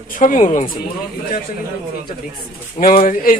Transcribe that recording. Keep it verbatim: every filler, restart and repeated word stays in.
সবই মোড়ল ছিল। এই।